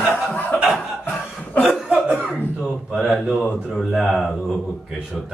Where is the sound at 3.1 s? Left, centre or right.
Centre.